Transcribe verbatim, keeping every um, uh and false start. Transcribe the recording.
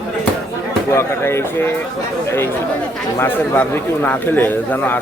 কুয়াকাটায় এসে এই মাছের বারবিকিউ না খেলে যেন।